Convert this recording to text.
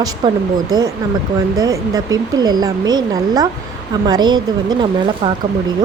Wash பண்ணும்போது நமக்கு வந்து இந்த பிம்பிள் எல்லாமே நல்லா மறையிறது வந்து நம்மளால் பார்க்க முடியும்.